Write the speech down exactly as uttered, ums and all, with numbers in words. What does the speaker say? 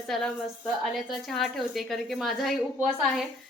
चला, मस्त आल्याचा चहा ठेवते, कारण की माझाही उपवास आहे.